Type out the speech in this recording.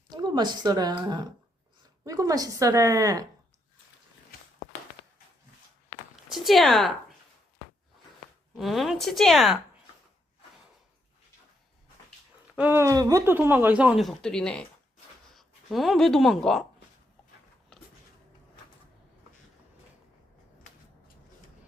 이거 맛있어라. 이거 맛있어라. 치즈야. 응, 치즈야. 왜 또 도망가? 이상한 녀석들이네. 응, 왜 도망가?